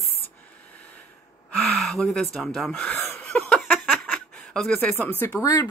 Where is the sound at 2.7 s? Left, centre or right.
Left.